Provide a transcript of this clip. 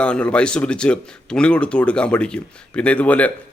പൈസ പിരിച്ച് തുണി കൊടുത്തു കൊടുക്കാൻ പഠിക്കും. പിന്നെ ഇതുപോലെ.